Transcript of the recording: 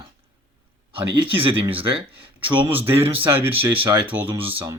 Hani ilk izlediğimizde çoğumuz devrimsel bir şeye şahit olduğumuzu sanmıştık.